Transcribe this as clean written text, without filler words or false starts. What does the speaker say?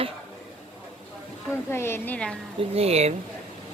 เพิ่งเคยเห็นนี่แหละค่ะ เพิ่งเคยเห็น